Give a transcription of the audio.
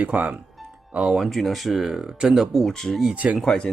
一款玩具呢是真的不值1000块钱。